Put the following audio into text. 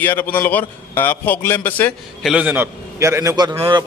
ইয়াত আপোনালোকৰ fog lamp আছে হেল'জেনত। ইয়াত এনেকুৱা ধৰণৰ।